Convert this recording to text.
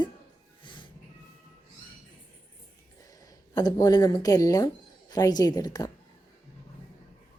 അതുപോലെ നമുക്കെല്ലാം ഫ്രൈ ചെയ്തെടുക്കാം.